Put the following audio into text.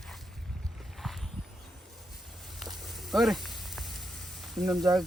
ಹೋಗ್ರಿ, ನಮ್ಮ ಜಾಗ.